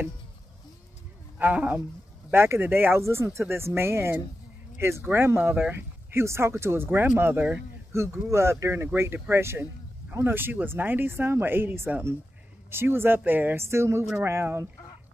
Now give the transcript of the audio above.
Back in the day, I was listening to this man, his grandmother, he was talking to his grandmother who grew up during the Great Depression. I don't know if she was 90 something or 80 something. She was up there, still moving around.